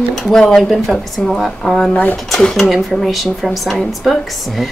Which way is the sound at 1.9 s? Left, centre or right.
Left.